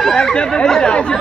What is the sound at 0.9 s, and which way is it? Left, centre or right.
Speech, left.